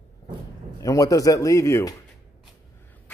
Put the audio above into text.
And what does that leave you?